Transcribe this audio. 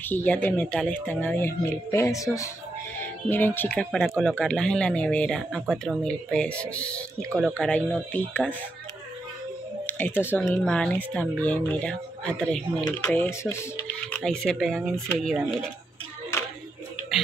Vajillas de metal están a 10.000 pesos. Miren, chicas, para colocarlas en la nevera a 4.000 pesos. Y colocar ahí noticas. Estos son imanes también, mira, a 3.000 pesos. Ahí se pegan enseguida, miren.